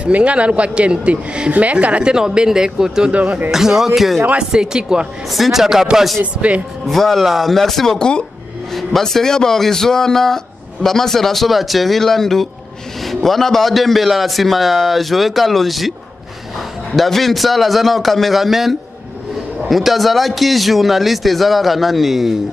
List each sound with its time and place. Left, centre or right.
0.0 s speech: right
3.1 s speech: right
3.5 s a man's voice: centre
4.4 s a man's voice: centre
5.3 s a man's voice: centre
6.9 s a man's voice: centre
16.9 s a man's voice: centre